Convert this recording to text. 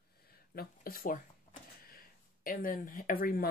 No, it's 4. And then every month.